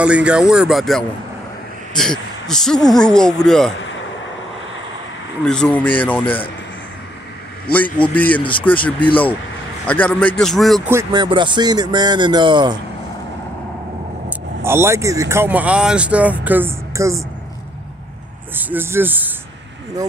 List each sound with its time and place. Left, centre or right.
0.0 s speech: centre
5.4 s a man's voice: centre
7.7 s a man's voice: centre
10.9 s speech: centre
14.6 s speech: centre
18.5 s speech: centre